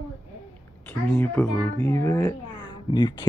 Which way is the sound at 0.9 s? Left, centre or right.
Centre.